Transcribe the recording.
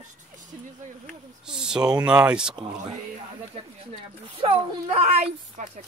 So nice, kurde. So nice! Patrz jak.